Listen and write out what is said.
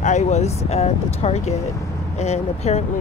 I was at the Target and apparently